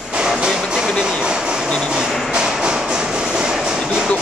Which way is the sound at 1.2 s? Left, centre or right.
Centre.